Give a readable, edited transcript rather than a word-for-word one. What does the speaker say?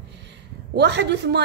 81.